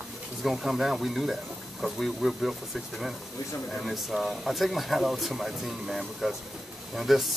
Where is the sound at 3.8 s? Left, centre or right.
Centre.